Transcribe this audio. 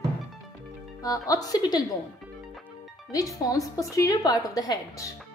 Occipital bone, which forms posterior part of the head.